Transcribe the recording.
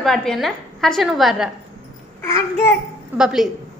పాడిపి అన్న. హర్ష నువ్వు పాడరా బా ప్లీజ్.